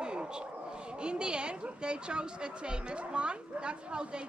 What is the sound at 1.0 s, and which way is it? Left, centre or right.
Speech, right.